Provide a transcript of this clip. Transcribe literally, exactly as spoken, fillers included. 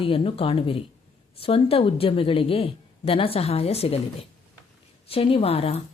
ಕಾಣುವಿರಿ. ಸ್ವಂತ ಉದ್ಯಮಿಗಳಿಗೆ ಧನ ಸಹಾಯ ಸಿಗಲಿದೆ. ಶನಿವಾರ.